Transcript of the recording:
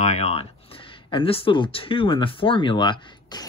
And this little 2 in the formula